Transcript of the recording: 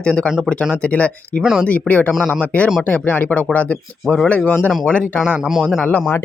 வந்து கண்டுபிடிச்சானோ தெரியல. இவனை வந்து இப்படி விட்டோம்னா நம்ம பேர் மட்டும் எப்படியும் அடிபடக்கூடாது. ஒருவேளை இவன் வந்து நம்ம உளறிட்டானா நம்ம வந்து நல்லா மாட்டி.